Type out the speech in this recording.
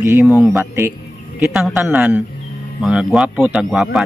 Gihimong bati. Kitang tanan mga gwapo ta gwapa.